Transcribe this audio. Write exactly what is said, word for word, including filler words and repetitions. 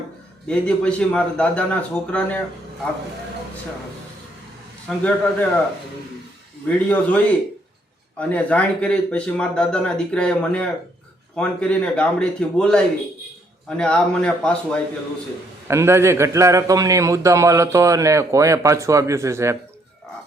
બે દી પછી મારા દાદાના છોકરાને આ સંગઠન વિડીયો જોઈ અને જાણ કરી. પછી મારા દાદાના દીકરાએ મને ફોન કરીને ગામડેથી બોલાવી અને આ મને પાછું આપેલું છે. અંદાજે કેટલા રકમની મુદ્દામાલ હતો અને કોઈએ પાછું આપ્યું છે, સાહેબ?